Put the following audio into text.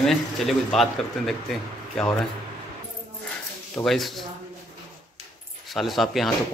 में। चलिए कुछ बात करते हैं, देखते हैं क्या हो रहा है। तो गाइस साले साहब के यहाँ तो।